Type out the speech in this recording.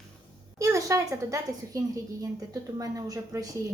І лишається додати сухі інгредієнти. Тут у мене вже просіяні.